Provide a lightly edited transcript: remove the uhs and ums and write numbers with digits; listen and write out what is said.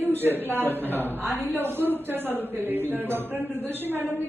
येऊ शकला आणि लवकर उपचार चालू केले. तर डॉक्टर निर्दोषी मॅडमनी.